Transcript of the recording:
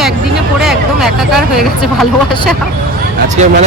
একদিনে পরে একদম একাকার হয়ে গেছে ভালোবাসা। আজকে মানে।